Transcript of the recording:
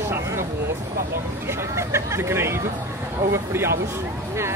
Sat in the water for that long, it's just like degraded over 3 hours. No.